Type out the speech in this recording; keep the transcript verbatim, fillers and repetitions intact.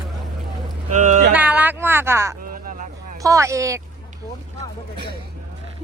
เออ น่ารักมากอ่ะ เออ น่ารักมาก พ่อเอก